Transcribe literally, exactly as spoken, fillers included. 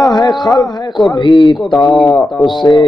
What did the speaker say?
है खल्क को भी ता उसे।